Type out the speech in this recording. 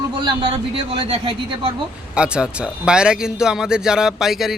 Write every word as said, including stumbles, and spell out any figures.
বললে আমরা আরো ভিডিও কলে দেখাই দিতে পারবো। আচ্ছা আচ্ছা, বাইরে কিন্তু আমাদের যারা পাইকারি।